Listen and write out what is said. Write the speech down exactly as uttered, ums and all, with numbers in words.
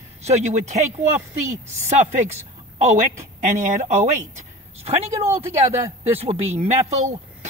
So you would take off the suffix oic and add O eight. So putting it all together, this would be methyl.